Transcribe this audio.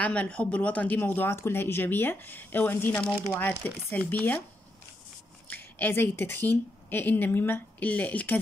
العمل، حب الوطن، دي موضوعات كلها إيجابية. وعندنا موضوعات سلبية زي التدخين، النميمة، الكذب.